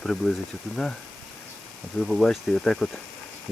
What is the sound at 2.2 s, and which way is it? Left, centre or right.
Speech, centre.